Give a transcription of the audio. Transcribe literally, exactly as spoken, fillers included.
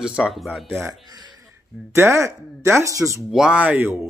Just talk about that. That that's just wild.